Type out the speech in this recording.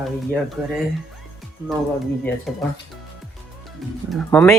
આવી ગયા ઘરે, 9 વાગી ગયા છે પણ. મમ્મી.